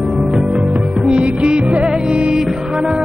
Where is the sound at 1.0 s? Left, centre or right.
Right.